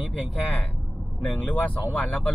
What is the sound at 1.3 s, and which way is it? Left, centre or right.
Speech, left.